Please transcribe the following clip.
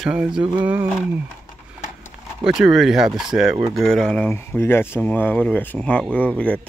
Tons of them. But you already have the set. We're good on them. We got some, what do we have? Some Hot Wheels. We got